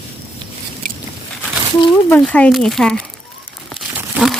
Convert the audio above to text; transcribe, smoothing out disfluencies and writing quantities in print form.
โอ้ยเบิ่งไข่นี่ค่ะ เอา